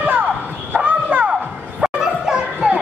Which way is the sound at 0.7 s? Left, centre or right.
Right.